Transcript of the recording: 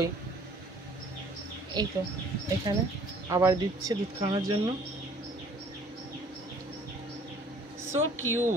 এই তো এখানে আবার দিচ্ছে দুধ খাওয়ানোর জন্য। So cute.